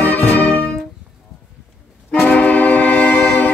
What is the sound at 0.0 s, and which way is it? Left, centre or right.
Music, left.